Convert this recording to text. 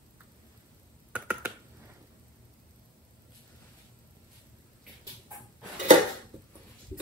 (no speech)